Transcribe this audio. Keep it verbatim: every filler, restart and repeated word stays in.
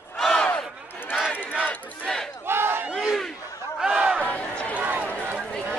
Are the ninety-nine percent. We are.